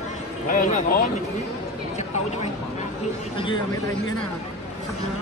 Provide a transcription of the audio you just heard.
ហើយណាបង ចិត្តតូចហ្នឹង តែយើងមានដៃមាសណា។